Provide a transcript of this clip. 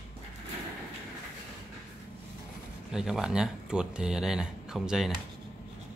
Đây các bạn nhé, chuột thì ở đây này, không dây này.